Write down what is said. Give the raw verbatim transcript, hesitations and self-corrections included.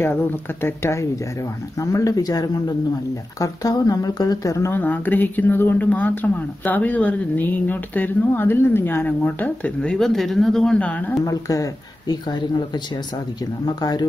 അതൊക്കെ തെറ്റായ വിചാരമാണ്. നമ്മളുടെ വിചാരം കൊണ്ടൊന്നുമല്ല, കർത്താവ് നമ്മൾക്കത് തരണമെന്ന് ആഗ്രഹിക്കുന്നത് കൊണ്ട് മാത്രമാണ്. ദാവീദ് പറഞ്ഞു, നീ ഇങ്ങോട്ട് തരുന്നു, അതിൽ നിന്ന് ഞാൻ അങ്ങോട്ട് തരുന്നു. ദൈവം തരുന്നത് കൊണ്ടാണ് നമ്മൾക്ക് ഈ കാര്യങ്ങളൊക്കെ ചെയ്യാൻ സാധിക്കുന്നത്. നമുക്കാരും.